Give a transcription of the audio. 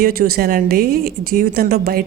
చూశానండి. జీవితంలో బయట.